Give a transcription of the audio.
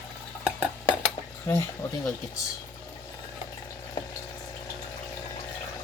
그래, 어딘가 있겠지.